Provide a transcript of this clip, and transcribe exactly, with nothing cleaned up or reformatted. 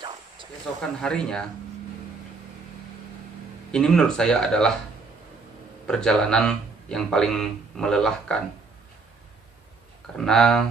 Keesokan harinya, ini menurut saya adalah perjalanan yang paling melelahkan karena.